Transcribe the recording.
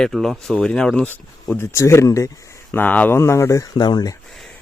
ആയിട്ടുള്ളൂ. സൂര്യൻ അവിടെ നിന്ന് ഉദിച്ചു വരുന്നുണ്ട്. നാവൊന്നും അങ്ങോട്ട് ഇതാവണില്ലേ.